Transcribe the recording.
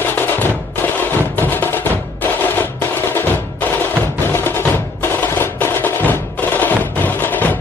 (no speech)